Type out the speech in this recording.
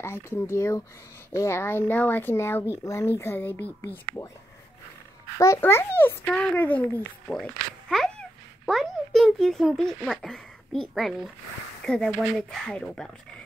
I can do, and I know I can now beat Lemmy because I beat Beast Boy. But Lemmy is stronger than Beast Boy. Why do you think you can beat Lemmy? Because I won the title belt.